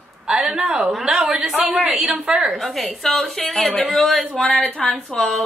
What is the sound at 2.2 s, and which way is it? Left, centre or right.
Speech, centre.